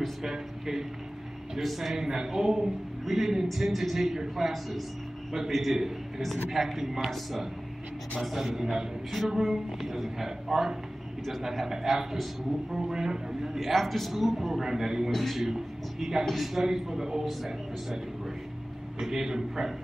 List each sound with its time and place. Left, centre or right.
0.2 s a man's voice: centre
11.2 s speech: centre
12.8 s a man's voice: centre
13.6 s speech: centre
14.6 s a man's voice: centre
15.0 s speech: centre
15.4 s a man's voice: centre
16.3 s a man's voice: centre
18.9 s a man's voice: centre